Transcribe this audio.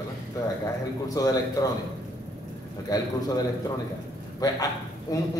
Entonces, acá es el curso de electrónica. Acá es el curso de electrónica. Pues un